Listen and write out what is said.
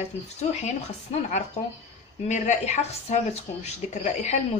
مفتوحين وخاصنا نعرقوا، mais الرائحة خصها ما تكونش ديك الرائحة.